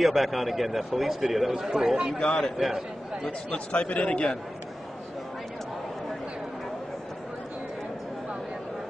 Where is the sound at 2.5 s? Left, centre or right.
Centre.